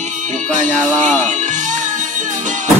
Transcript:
Buka nyala.